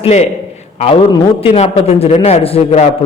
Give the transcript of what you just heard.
Our 145 run அடிச்சிருக்கிறாப்புல.